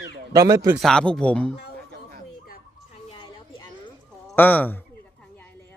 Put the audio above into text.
เราไม่ปรึกษาพวกผม เราขอคุยกับทางยายแล้วพี่อันขอ เออ คุยกับทางยายแล้ว